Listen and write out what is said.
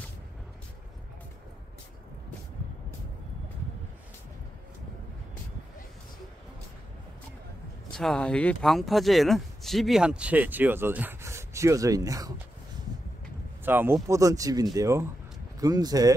자, 여기 방파제에는 집이 한 채 지어져 있네요. 자, 못 보던 집인데요. 금세.